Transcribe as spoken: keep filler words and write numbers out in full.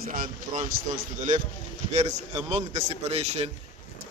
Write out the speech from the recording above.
And brown stones to the left. There is among the separation.